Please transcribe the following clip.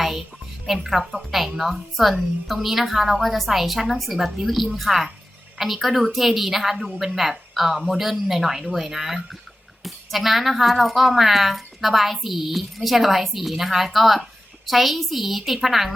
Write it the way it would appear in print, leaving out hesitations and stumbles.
เป็น prop ตกแต่งเนาะ ส่วนตรงนี้นะคะเราก็จะใส่ชั้นหนังสือแบบ built-in ค่ะ อันนี้ก็ดูเท่ดีนะคะ ดูเป็นแบบ modern หน่อยๆด้วยนะ จากนั้นนะคะเราก็มาระบายสีไม่ใช่ระบายสีนะคะ ก็ใช้สีติดผนัง